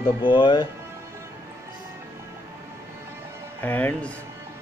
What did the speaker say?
The boy hands.